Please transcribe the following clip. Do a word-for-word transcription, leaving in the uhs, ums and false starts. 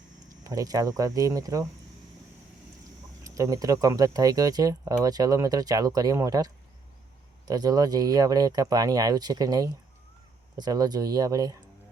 ફરી ચાલુ કરી દઈએ મિત્રો. તો મિત્રો, કમ્પ્લીટ થઈ ગયો છે. હવે ચલો મિત્રો, ચાલુ કરીએ મોટર. તો ચલો જઈએ આપણે કે પાણી આવ્યું છે કે નહીં. તો ચલો જોઈએ આપણે.